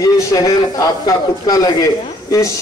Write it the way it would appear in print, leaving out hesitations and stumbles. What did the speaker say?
ये शहर आपका खुद का लगे। इस।